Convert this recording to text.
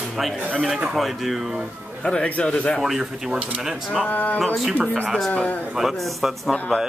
I mean, I could probably do How to exit out this app? 40 or 50 words a minute. It's not super fast, but like, That's not bad.